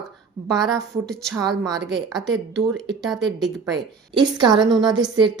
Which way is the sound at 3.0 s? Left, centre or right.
Centre.